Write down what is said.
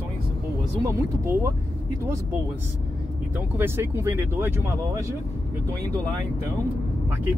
Boas, uma muito boa e duas boas. Então conversei com o vendedor de uma loja, eu tô indo lá então, marquei.